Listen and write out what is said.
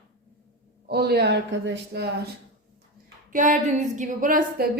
Oluyor arkadaşlar. Gördüğünüz gibi burası da.